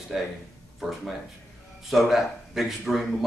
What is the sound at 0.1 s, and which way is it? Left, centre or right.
Speech, centre.